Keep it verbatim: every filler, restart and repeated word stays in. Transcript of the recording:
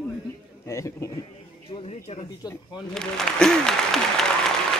Chaudhary Charan.